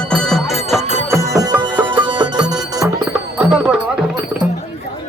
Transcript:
வாத்தால் போடு, வாத்தால் போடு.